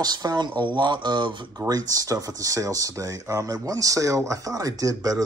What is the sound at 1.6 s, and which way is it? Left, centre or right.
Speech, right.